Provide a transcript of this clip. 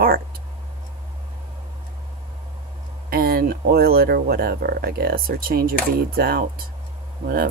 And oil it or whatever, I guess, or change your beads out, whatever.